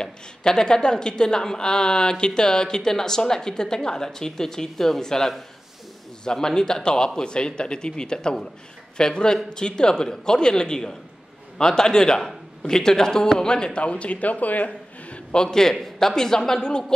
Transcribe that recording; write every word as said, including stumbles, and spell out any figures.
Kadang-kadang kita nak uh, kita kita nak solat, kita tengok tak cerita-cerita misalnya zaman ni tak tahu apa, saya tak ada T V, tak tahu lah. Favorite cerita apa dia? Korean lagi ke? Ha, tak ada dah. Kita dah tua, mana tahu cerita apa ya. Okey, tapi zaman dulu.